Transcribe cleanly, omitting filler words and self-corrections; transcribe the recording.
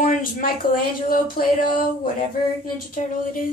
Orange Michelangelo Play-Doh, whatever Ninja Turtle it is.